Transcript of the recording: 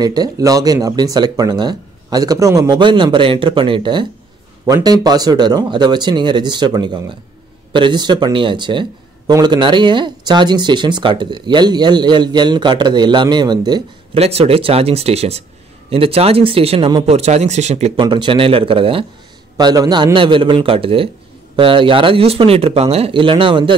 பண்ணிட்டு லாகின் அப்படின்னு செலக்ட் பண்ணுங்கள். அதுக்கப்புறம் உங்கள் மொபைல் நம்பரை என்டர் பண்ணிவிட்டு one time password வரும், அதை வச்சு நீங்கள் ரெஜிஸ்டர் பண்ணிக்கோங்க. இப்போ ரெஜிஸ்டர் பண்ணியாச்சு. இப்போ உங்களுக்கு நிறைய சார்ஜிங் ஸ்டேஷன்ஸ் காட்டுது. LLLLன்னு காட்டுறது எல்லாமே வந்து ரிலாக்ஸோடைய சார்ஜிங் ஸ்டேஷன்ஸ். இந்த சார்ஜிங் ஸ்டேஷன் நம்ம இப்போ ஒரு charging station click பண்ணுறோம் சென்னையில் இருக்கிறத. இப்போ அதில் வந்து அன்அவைலபிள்னு காட்டுது. இப்போ யாராவது யூஸ் பண்ணிகிட்டு இருப்பாங்க, இல்லைன்னா வந்து.